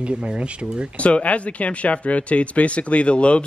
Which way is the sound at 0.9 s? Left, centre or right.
Left.